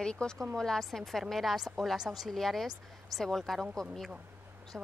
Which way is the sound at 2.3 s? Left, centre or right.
Centre.